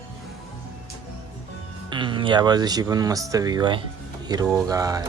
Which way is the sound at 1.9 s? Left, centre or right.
Centre.